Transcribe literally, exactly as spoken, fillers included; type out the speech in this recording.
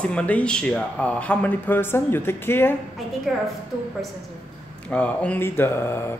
In Malaysia, uh, how many person you take care? I take care of two persons, sir. Uh, only the.